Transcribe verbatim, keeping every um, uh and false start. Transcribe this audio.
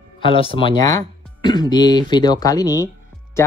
Halo semuanya, di video kali ini.